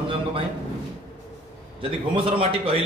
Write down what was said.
ପାଇଁ ଯଦି ଘୁମୁସର ମାଟି କହିଲେ।